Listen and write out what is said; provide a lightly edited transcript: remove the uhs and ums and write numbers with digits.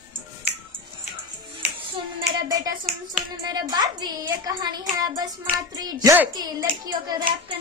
सुन मेरे बेटा सुन, सुन मेरे बारबी, ये कहानी है बस मातृ की लड़कियों के रैप।